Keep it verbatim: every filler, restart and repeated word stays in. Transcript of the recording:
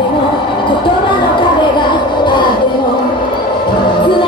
も言葉の壁があっても。